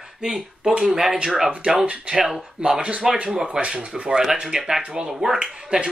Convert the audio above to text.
The booking manager of Don't Tell Mama. Just one or two more questions before I let you get back to all the work that you